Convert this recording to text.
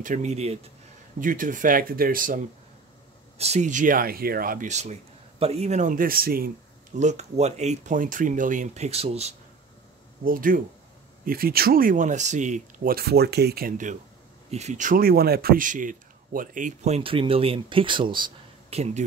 Intermediate due to the fact that there's some CGI here, obviously. But even on this scene, look what 8.3 million pixels will do. If you truly want to see what 4K can do, if you truly want to appreciate what 8.3 million pixels can do.